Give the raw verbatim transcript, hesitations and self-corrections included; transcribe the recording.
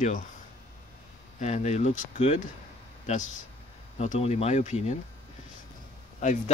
And it looks good. That's not only my opinion. I've